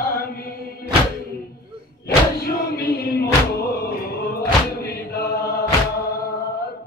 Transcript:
یا شومی مو الوداع۔